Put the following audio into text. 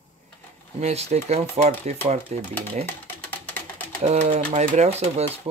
Mestecăm foarte, foarte bine. Mai vreau să vă spun.